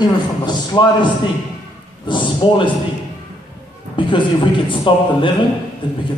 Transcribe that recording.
Even from the slightest thing, the smallest thing. Because if we can stop the leaven, then we can